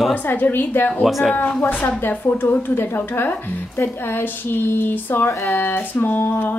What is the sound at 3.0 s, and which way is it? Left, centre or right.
Speech, left.